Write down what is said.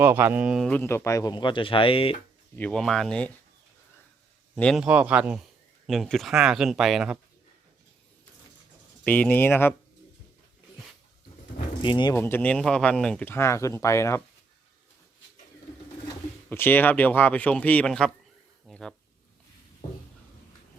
พ่อพันธุ์รุ่นต่อไปผมก็จะใช้อยู่ประมาณนี้ เน้นพ่อพันธุ์ 1.5 ขึ้นไปนะครับ ปีนี้นะครับ ปีนี้ผมจะเน้นพ่อพันธุ์ 1.5 ขึ้นไปนะครับ โอเคครับ เดี๋ยวพาไปชมพี่มันครับ นี่ครับ